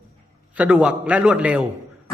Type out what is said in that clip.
สะดวกและรวดเร็ว